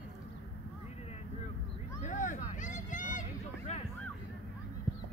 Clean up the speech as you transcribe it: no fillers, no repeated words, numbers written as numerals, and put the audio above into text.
Read it, Andrew. Read it. Angel press.